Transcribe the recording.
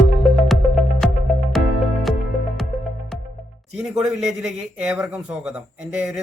ചീനിക്കോട് വില്ലേജിലേക്ക് ഏവർക്കും സ്വാഗതം. എന്റെ ഒരു